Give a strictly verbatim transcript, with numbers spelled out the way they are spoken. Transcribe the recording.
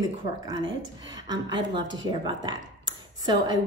The cork on it. Um, I'd love to hear about that. So I